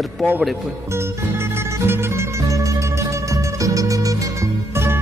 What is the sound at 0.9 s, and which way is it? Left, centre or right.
Music, right.